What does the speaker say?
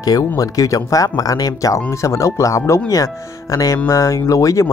Kiểu mình kêu chọn Pháp mà anh em chọn sang bên Úc là không đúng nha. Anh em lưu ý với mình.